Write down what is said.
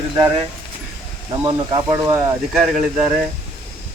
ಇದ್ದಾರೆ, ನಮ್ಮನ್ನು ಕಾಪಾಡುವ ಅಧಿಕಾರಿಗಳಿದ್ದಾರೆ.